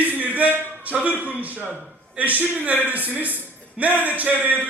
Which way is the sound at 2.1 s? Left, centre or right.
Right.